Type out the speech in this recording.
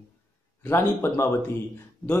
Rani Padmavati.